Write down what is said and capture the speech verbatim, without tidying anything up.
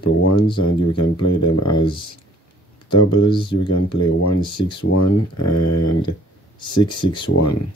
Ones, and you can play them as doubles. You can play one six one and six six one.